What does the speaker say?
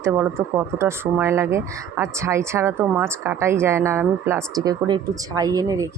বলো তো কতটা সময় লাগে। আর ছাই ছাড়া তো মাছ কাটাই যায় না। আর আমি প্লাস্টিকে করে একটু ছাই এনে রেখে।